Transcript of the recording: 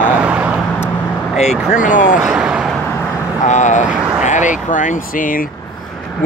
A criminal at a crime scene.